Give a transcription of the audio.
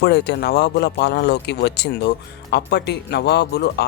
ఎప్పుడైతే నవాబుల పాలనలోకి వచ్చిందో అప్పటి నవాబులు.